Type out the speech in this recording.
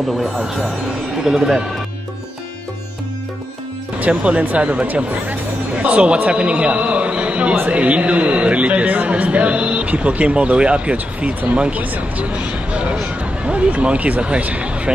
The way out here. Take a look at that. Temple inside of a temple. So what's happening here? It's a Hindu religious festival. People came all the way up here to feed some monkeys. Oh, these monkeys are quite friendly.